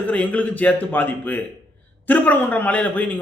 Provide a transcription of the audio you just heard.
இருக்கிற எங்களுக்கும் சேர்த்து பாதிப்பு. திருப்பரங்குன்றம் மலையில் போய் நீங்கள்